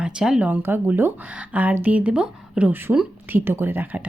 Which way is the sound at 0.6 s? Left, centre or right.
Right.